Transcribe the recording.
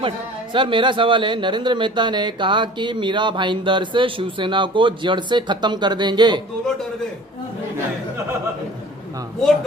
Sir, मेरा सवाल है, नरेंद्र मेहता ने कहा कि मीरा भाईंदर से शिवसेना को जड़ से खत्म कर देंगे। दोनों डर गए। हाँ। वो।